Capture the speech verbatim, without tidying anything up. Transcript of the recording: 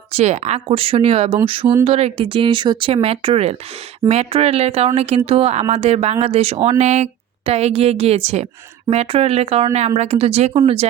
চেয়ে আকর্ষণীয় এবং সুন্দর একটি জিনিস হচ্ছে metro rail. Metro রেলের কারণে কিন্তু আমাদের বাংলাদেশ অনেকটা এগিয়ে গিয়েছে। মেট্রো রেলের কারণে আমরা কিন্তু যে কোনো।